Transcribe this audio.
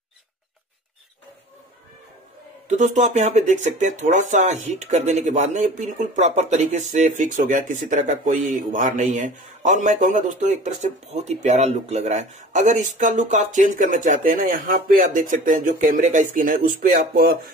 तो दोस्तों आप यहाँ पे देख सकते हैं थोड़ा सा हीट कर देने के बाद ना ये बिल्कुल प्रॉपर तरीके से फिक्स हो गया, किसी तरह का कोई उभार नहीं है। और मैं कहूंगा दोस्तों एक तरह से बहुत ही प्यारा लुक लग रहा है। अगर इसका लुक आप चेंज करना चाहते हैं ना, यहाँ पे आप देख सकते हैं जो कैमरे का स्क्रीन है उस पर आप